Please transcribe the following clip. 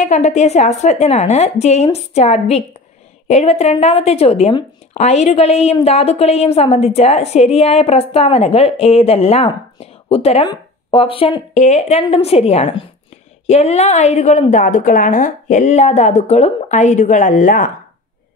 കണ്ടെത്തിയ ശാസ്ത്രജ്ഞനാണ് James Chadwick. 72-ാമത്തെ ചോദ്യം, അയിരുകളെയും ധാതുക്കളെയും സംബന്ധിച്ച ശരിയായ പ്രസ്താവനകൾ ഏതെല്ലാം? ഉത്തരം ഓപ്ഷൻ എ രണ്ടും ശരിയാണ്. എല്ലാ അയിരുകളും ധാതുക്കളാണ്, എല്ലാ ധാതുക്കളും അയിരുകളല്ല.